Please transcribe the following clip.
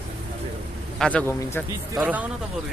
आज घुमिन्छ। तर।